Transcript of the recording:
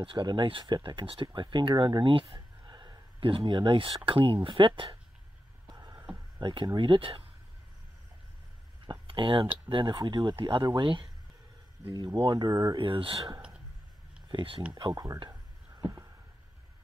It's got a nice fit. I can stick my finger underneath. Gives me a nice clean fit. I can read it. And then if we do it the other way, the Wanderer is facing outward.